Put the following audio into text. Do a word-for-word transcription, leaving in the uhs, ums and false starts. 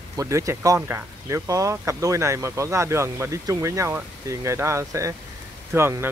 một đứa trẻ con cả. Nếu có cặp đôi này mà có ra đường mà đi chung với nhau á, thì người ta sẽ thường là.